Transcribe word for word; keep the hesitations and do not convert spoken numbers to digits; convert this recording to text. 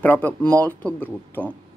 Proprio molto brutto.